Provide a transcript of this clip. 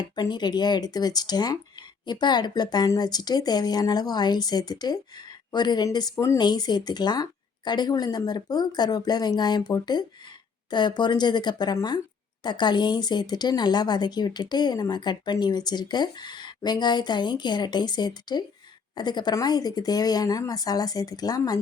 Cut பண்ணி ரெடியாக எடுத்து வச்சுட்டேன். இப்போ அடுப்பில் பேன் வச்சுட்டு தேவையான அளவு ஆயில் சேர்த்துட்டு ஒரு 2 ஸ்பூன் நெய் சேர்த்துக்கலாம். கடுகு, உளுந்தம்பருப்பு, கருவேப்பிலை, வெங்காயம் போட்டு பொரிஞ்சதுக்கப்புறமா தக்காளியையும் சேர்த்துட்டு நல்லா வதக்கி விட்டுட்டு நம்ம கட் பண்ணி வச்சுருக்க வெங்காயத்தாயும் கேரட்டையும் சேர்த்துட்டு அதுக்கப்புறமா இதுக்கு தேவையான மசாலா சேர்த்துக்கலாம்.